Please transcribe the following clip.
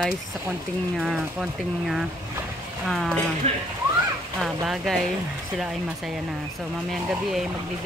Guys, sa konting bagay, sila ay masaya na. So mamayang gabi ay.